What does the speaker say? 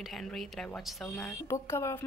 Henry that I watched so much. Book cover of